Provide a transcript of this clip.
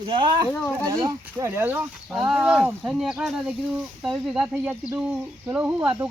બોલો, વંકાજી. હા, આમ થઈને નીકળ્યા હતા તે કીધું તમે ભેગા થઈ ગયા, કીધું પેલો શું વાતો.